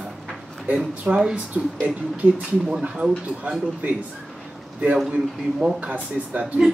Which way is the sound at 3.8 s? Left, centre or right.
Right.